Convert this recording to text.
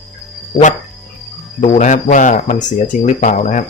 วัด ดูนะครับว่ามันเสียจริงหรือเปล่านะครับ